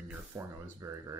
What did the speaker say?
Your formula is very, very